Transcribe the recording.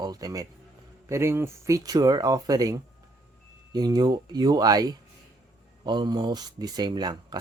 Ultimate. Pero yung feature offering, yung UI, almost the same lang.